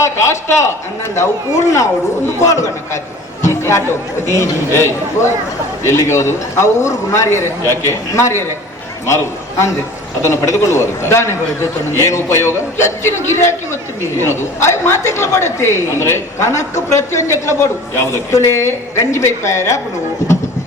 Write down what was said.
ಕಾಷ್ಟ. ಅನ್ನಂದು ಅವು ಪೂರ್ಣ ಅವಡು ಒಂದು ಕೋಲು ಕಣಕ್ಕಾತಿ ಆಟೋ. ಏಯ್, ಎಲ್ಲಿಗೆ ಹೋದು? ಆ ಊರುಗು ಮಾರಿಯರೆ. ಯಾಕೆ? ಮಾರಿಯರೆ. ಮಾರುವುದು? ಅಂದೆ. ಅದನ್ನು ಪಡೆದುಕೊಳ್ಳುವರು. ದಾನೆಗಳು ಜೊತೆ. ಏನು ಉಪಯೋಗ? ಹೆಚ್ಚಿನ ಗಿರಾಕಿ ಗೊತ್ತು. ಏನದು? ಅಯ್ಯ ಮಾತೆಕ್ಲ ಪಡತ್ತೆ. ಅಂದ್ರೆ? ಕಣಕ್ಕ ಪ್ರತಿಯೊಂದಕ್ಲ ಬಡು. ಯಾವುದಕ್ಕೆ? ತುಲೆ ಗಂಜಿ ಬೈಪಾಯರ ಬಿಡು.